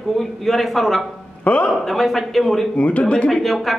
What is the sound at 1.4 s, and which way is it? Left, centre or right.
Speech, left.